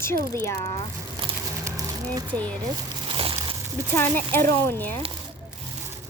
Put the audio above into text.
Açıldı ya. Neyse yeriz. Bir tane Eroni.